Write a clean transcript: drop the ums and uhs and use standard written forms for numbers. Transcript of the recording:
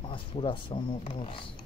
Umas furação nos.